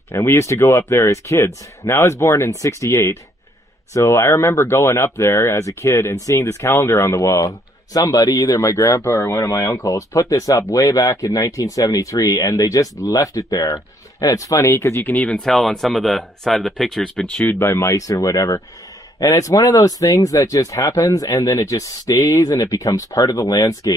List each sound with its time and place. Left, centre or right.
0.1 s speech: left
9.5 s speech: left
15.2 s speech: centre
17.4 s speech: left